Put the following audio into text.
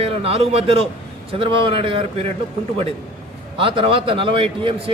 2004 మధ్యలో చంద్రబాబు నాయుడు గారి పీరియడ్లో కుంటుపడింది. ఆ తర్వాత 40 టీఎంసీ.